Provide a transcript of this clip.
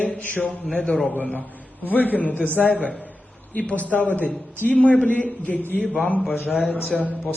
Що недороблено, викинути зайве і поставити ті меблі, які вам бажається.